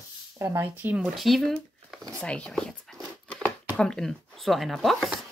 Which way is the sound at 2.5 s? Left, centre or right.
Centre.